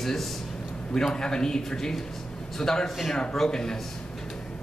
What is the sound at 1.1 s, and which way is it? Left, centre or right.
Speech, centre.